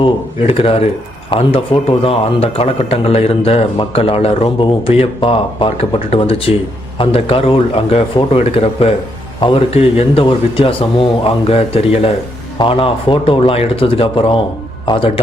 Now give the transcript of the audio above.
எடுக்கிறாரு. அந்த ஃபோட்டோ தான் அந்த காலகட்டங்களில் இருந்த மக்களால் ரொம்பவும் வியப்பாக பார்க்கப்பட்டுட்டு வந்துச்சு. அந்த கரோல் அங்கே ஃபோட்டோ எடுக்கிறப்ப அவருக்கு எந்த ஒரு வித்தியாசமும் அங்கே தெரியலை. ஆனால் ஃபோட்டோலாம் எடுத்ததுக்கு அப்புறம் அதை